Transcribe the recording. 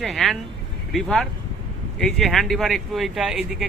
হ্যান রিভার, এই যে হ্যান রিভার, একটু এইটা এইদিকে।